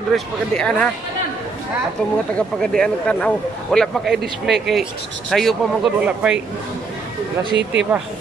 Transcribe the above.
Dres Pagadian ha. Ato mga taga Pagadian nagtan-aw. Wala pa kay display kay sayo pa man gud, wala pa La City pa.